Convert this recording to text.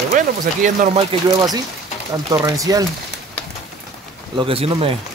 Bueno, pues aquí es normal que llueva así, tan torrencial. Lo que sí no me